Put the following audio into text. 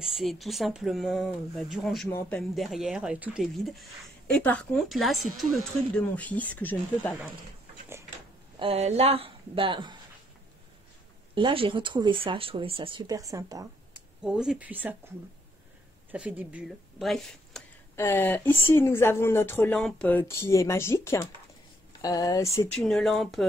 C'est tout simplement du rangement, même derrière, et tout est vide. Et par contre, là, c'est tout le truc de mon fils que je ne peux pas vendre. Là, j'ai retrouvé ça. Je trouvais ça super sympa. Rose, et puis ça coule. Ça fait des bulles. Bref. Ici, nous avons notre lampe qui est magique. C'est une lampe.